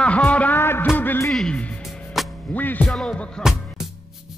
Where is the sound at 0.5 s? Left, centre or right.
Left.